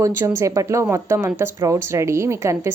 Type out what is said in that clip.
కొంచెం సేపట్లో మొత్తం అంతా స్ప్రౌట్స్ రెడీ. మీకు కనిపిస్తుంది.